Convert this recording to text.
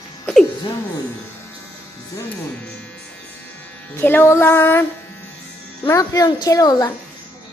Güzel mi oynuyor? Güzel mi oynuyor? Keloğlan. Ne yapıyorsun Keloğlan?